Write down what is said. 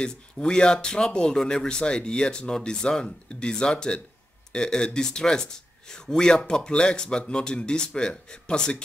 We are troubled on every side, yet not deserted, distressed. We are perplexed, but not in despair. Persecuted.